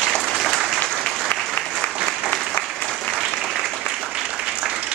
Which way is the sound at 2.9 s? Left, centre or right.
Centre.